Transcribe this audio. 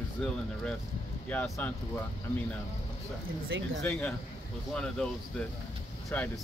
Brazil and the rest. Yaa Asantewaa, I mean, I'm sorry, Nzinga was one of those that tried to